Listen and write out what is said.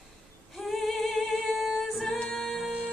He is.